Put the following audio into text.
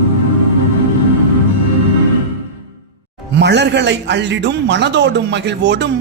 மலர்களை அள்ளிடும் மனதோடும் மகிழ்வோடும்.